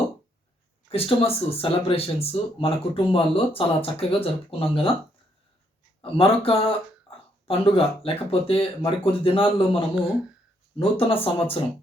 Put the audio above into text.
Christmas celebrations మన కుటుంబాల్లో చాలా చక్కగా జరుపుకున్నాం కదా. మరొక పండుగ లేకపోతే మరికొద్ది దినాల్లో మనము నూతన సంవత్సరం.